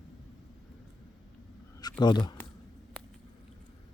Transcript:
Szkoda.